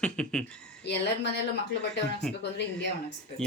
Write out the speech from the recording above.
ಎಲ್ಲರ ಮನೆಯಲ್ಲೂ ಮಕ್ಳು ಬಟ್ಟೆ ಒಣಗಿಸ್ಬೇಕು ಅಂದ್ರೆ ಹಿಂಗೆ ಒಣಗಿಸ್ಬೇಕು.